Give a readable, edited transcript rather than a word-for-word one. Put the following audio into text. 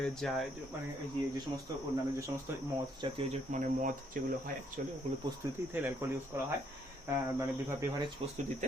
যা মানে এই যে সমস্ত অন্যান্য যে সমস্ত মদ জাতীয় যে মানে মদ যেগুলো হয় অ্যাকচুয়ালি, ওগুলো প্রস্তুতি ethyl alcohol use করা হয়, মানে বেভারেজ প্রস্তুতিতে।